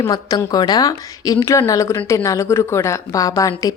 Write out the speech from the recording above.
మొత్తం కూడా ఇంట్లో నలుగురుంటే నలుగురు కూడా బాబా అంటే.